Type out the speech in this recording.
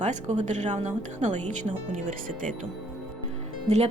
Черкаського державного технологічного університету. Для